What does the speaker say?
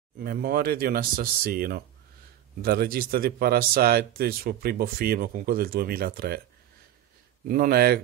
Memorie di un assassino, dal regista di Parasite, il suo primo film, comunque del 2003. Non è